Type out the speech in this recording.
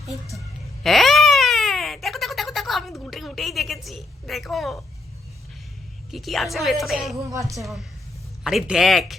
এই তো। হ্যাঁ, দেখো দেখো দেখো দেখো, আমি উঠে উঠেই দেখেছি। দেখো কি কি আছে ভেতরে। ঘুম পাচ্ছে এখন। আরে দেখ।